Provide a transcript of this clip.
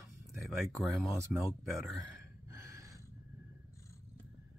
They like Grandma's milk better.